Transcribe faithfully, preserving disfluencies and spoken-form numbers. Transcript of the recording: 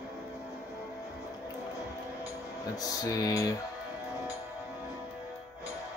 Let's see.